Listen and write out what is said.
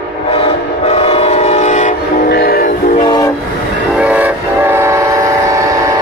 (no speech)